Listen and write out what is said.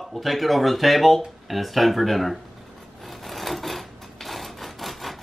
We'll take it over the table, and it's time for dinner.